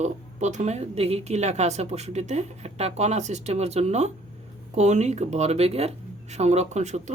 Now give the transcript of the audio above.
প্রথমে দেখি কি লেখা আছে প্রশ্নটিতে। একটা কণা সিস্টেমের জন্য কৌণিক ভরবেগের সংরক্ষণ সূত্র।